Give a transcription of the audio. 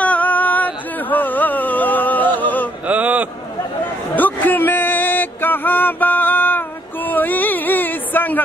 हो, दुख में कहाँ बा कोई संग।